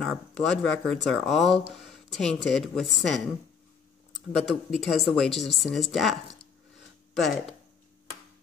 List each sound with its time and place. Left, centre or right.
0.0 s speech: centre
4.1 s speech: centre